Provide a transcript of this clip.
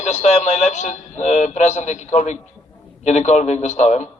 Dostałem najlepszy prezent, jakikolwiek kiedykolwiek dostałem.